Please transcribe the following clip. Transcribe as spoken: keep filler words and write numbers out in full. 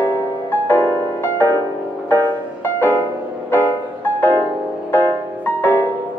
(no speech)